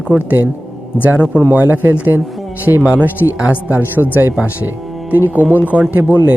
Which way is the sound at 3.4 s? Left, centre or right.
Right.